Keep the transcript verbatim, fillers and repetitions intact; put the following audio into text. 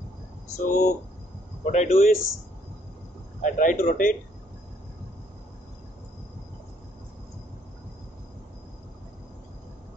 So what I do is I try to rotate.